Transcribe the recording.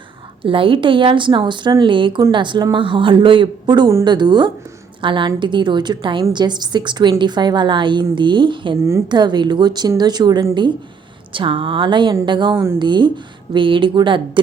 Light వేయాల్సిన అవసరం లేకుండా అసలు మా హాల్లో ఎప్పుడు ఉండదు. అలాంటిది ఈరోజు టైం జస్ట్ 6:25 అలా అయింది. ఎంత వెలుగు వచ్చిందో చూడండి. చాలా ఎండగా ఉంది, వేడి కూడా.